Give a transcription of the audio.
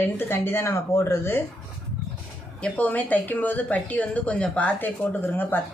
Length கண்டி தான் நம்ம போடுறது. எப்போவுமே தைக்கும்போது பட்டி வந்து கொஞ்சம் பார்த்தே போட்டுக்கிறோங்க.